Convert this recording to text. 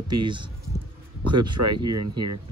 These clips right here and here.